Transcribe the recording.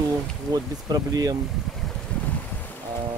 Вот, без проблем.